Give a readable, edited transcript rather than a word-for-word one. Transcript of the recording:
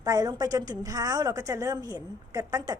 ไต่ลงไปจนถึงเท้าเราก็จะเริ่มเห็นตั้งแต่